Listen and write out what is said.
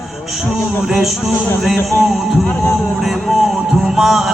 সুরে সুরে মধু উড়ে মধুমালা।